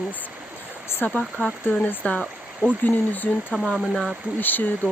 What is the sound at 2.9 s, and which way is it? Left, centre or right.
Speech, left.